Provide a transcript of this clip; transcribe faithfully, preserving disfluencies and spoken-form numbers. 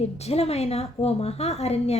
నిర్జలమైన ఓ మహా అరణ్యాన్ని.